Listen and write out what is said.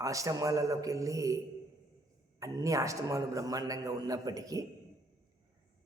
ఆశ్రమాలలోకి వెళ్ళి అన్ని ఆశ్రమాలు బ్రహ్మాండంగా ఉన్నప్పటికీ.